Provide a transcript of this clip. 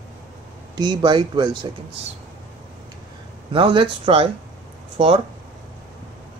T by 12 seconds. Now let's try for